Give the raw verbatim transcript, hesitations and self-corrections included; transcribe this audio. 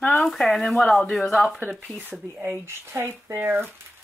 Okay, and then what I'll do is I'll put a piece of the aged tape there.